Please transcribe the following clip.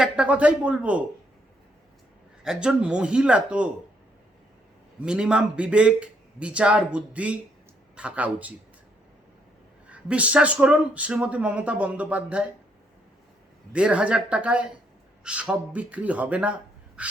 একটা কথাই বলবো, একজন মহিলা তো মিনিমাম বিবেক, বিচার, বুদ্ধি থাকা উচিত। বিশ্বাস করুন, শ্রীমতী মমতা বন্দ্যোপাধ্যায় ১,৫০০ টাকায় সব বিক্রি হবে না।